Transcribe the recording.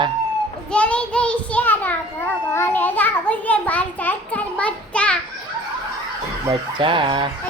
જલી ગઈ છે. બચ્ચા. બચ્ચા.